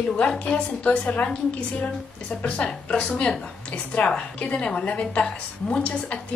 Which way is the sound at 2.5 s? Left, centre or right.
Left.